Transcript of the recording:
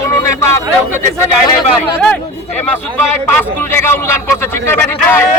কোন নেতা কেউকে দেখতে যায় নাই ভাই। এই মাসুদ ভাই 5 কোটি টাকা অনুদান করছে, ঠিক না বেটি?